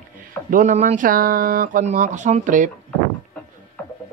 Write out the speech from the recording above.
Doon naman sa kuan mga ka-sound trip.